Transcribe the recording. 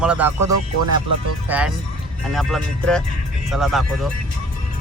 मला दाखवतो कोण आहे आपला तो फॅन आणि आपला मित्र. चला दाखवतो.